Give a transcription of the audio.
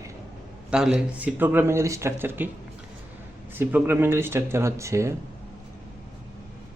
তাহলে C প্রোগ্রামিংয়ের structure কি? C প্রোগ্রামিংয়ের structure হচ্ছে